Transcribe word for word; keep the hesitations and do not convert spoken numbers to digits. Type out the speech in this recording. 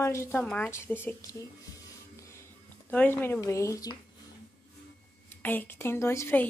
Óleo de tomate desse aqui. Dois milho verde. Aí aqui tem dois feijões.